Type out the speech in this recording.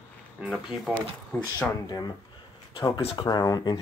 And the people who shunned him took his crown and